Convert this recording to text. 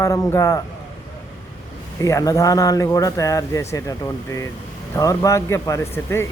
ఈ అన్నదానాల్ని కూడా తయారు చేసేటటువంటి దౌర్భాగ్య పరిస్థితి.